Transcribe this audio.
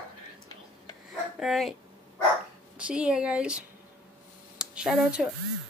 Alright. See ya, guys. Shout out to